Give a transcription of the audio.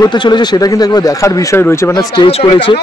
হতে চলেছে সেটা কিন্তু একবার দেখার বিষয় রয়েছে, মানে স্টেজ করেছে।